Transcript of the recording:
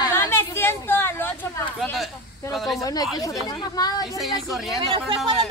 Yo me siento al 8%. Pero como él me quiso dejar. Y seguí corriendo, pero no.